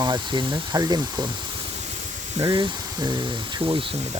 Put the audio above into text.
수 있는 살림꾼을 주고 있습니다.